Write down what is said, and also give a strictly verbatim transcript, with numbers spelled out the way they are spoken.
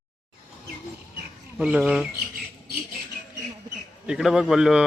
बोलो, इकडे बघ बोललो.